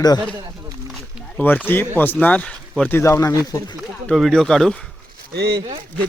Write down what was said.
वरती पोचणार, वरती जाऊन आम्ही तो व्हिडिओ काढू.